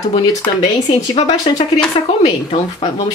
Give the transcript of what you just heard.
Bonito também incentiva bastante a criança a comer. Então vamos